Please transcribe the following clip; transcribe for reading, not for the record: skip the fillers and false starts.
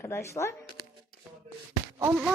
Arkadaşlar. Ondan